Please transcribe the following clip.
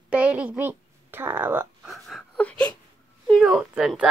Bailey Meat Tower. You know, since.